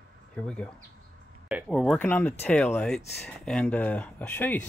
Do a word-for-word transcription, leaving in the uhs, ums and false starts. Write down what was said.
Here we go. All right, we're working on the taillights, and uh, I'll show you.